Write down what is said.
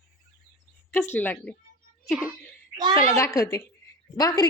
कसली लागली? चला दाखवते भाकरी.